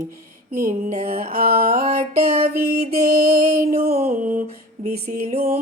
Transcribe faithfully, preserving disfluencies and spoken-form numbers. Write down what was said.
ನಿನ್ನ ಆಟವಿದೇನು ಬಿಸಿಲು.